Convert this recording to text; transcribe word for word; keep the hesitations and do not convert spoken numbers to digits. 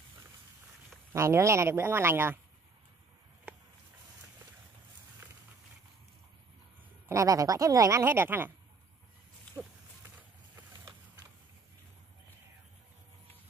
Này nướng lên là được bữa ngon lành rồi. Thế này về phải gọi thêm người mà ăn hết được thằng ạ.